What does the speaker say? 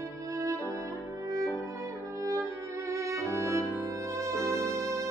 (no speech)